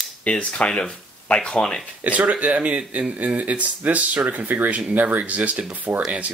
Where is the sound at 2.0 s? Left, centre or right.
Right.